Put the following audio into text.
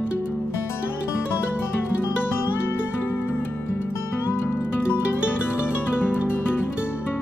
(no speech)